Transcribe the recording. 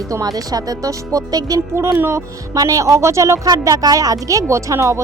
তোমাদের সাথে তো প্রত্যেক দিন পুরনো মানে অগোছালো খাট দেখায়, আজকে গোছানো।